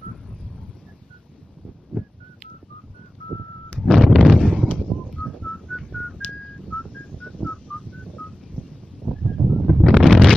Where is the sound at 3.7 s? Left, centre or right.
Centre.